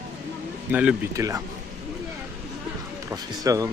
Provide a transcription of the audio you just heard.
На любителя.